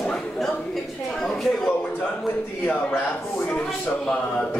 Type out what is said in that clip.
Okay, well, we're done with the raffle. We're gonna do some.